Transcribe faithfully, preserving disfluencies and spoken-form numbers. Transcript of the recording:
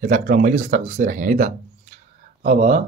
यताको टर्म मैले जस्ताको जस्तै राखेँ है त। अब।